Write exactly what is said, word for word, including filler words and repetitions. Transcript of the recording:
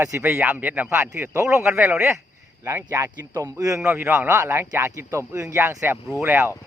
สิไปยามเบ็ดน้ำพานถือตกลงกันไว้แล้วเด้หลังจากกินต้มเอื้องเนาะพี่น้องเนาะหลังจากกินต้มเอื้องย่างแซ่บรู้แล้ว